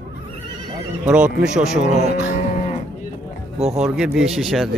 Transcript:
1.60 oshiqroq. Bahorga 5 yashar.